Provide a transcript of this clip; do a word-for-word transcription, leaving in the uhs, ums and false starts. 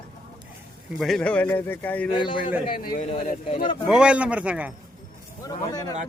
बैलवाल्या काही नाही बैल. मोबाईल नंबर सांगा.